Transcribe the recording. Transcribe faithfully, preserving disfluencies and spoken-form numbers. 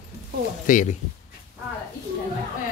Téli. Hála Istennek, olyan.